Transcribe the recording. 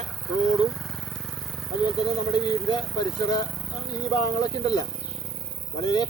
റോഡും അതുപോലെ തന്നെ നമ്മുടെ വീടിന്റെ പരിസര ഈ ഭാഗങ്ങളൊക്കെ ഉണ്ടല്ലോ, വളരെ.